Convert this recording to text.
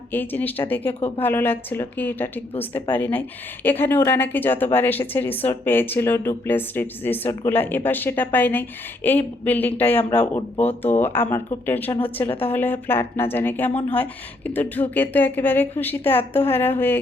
এই জিনিসটা দেখে খুব ভালো লাগছিল, কি এটা ঠিক বুঝতে পারি নাই। এখানে ওরা নাকি যতবার এসেছে রিসোর্ট পেয়েছিল, ডুপ্লেক্স রিসোর্টগুলো, এবার সেটা পাই নাই। এই বিল্ডিংটাই আমরা উঠবো। তো আমার খুব টেনশন হচ্ছিলো তাহলে ফ্ল্যাট না জানে কেমন হয়, কিন্তু ঢুকে তো একেবারে খুশিতে আত্মহারা হয়ে।